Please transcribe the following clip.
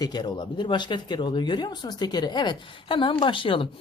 Teker olabilir, başka teker olabilir. Görüyor musunuz tekeri? Evet. Hemen başlayalım.